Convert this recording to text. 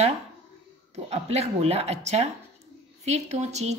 तो अपलक बोला, अच्छा फिर तो।